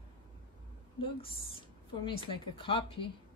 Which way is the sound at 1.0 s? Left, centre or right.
Left.